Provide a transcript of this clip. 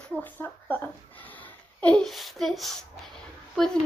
What's that? If this was.